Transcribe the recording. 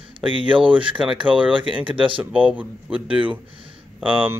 Like a yellowish kind of color, like an incandescent bulb would do.